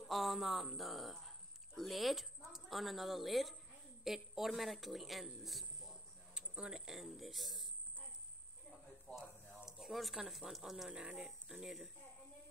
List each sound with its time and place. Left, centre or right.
0.0 s speech: centre
6.3 s speech: centre
9.1 s speech: left
9.7 s speech: centre
10.9 s speech: centre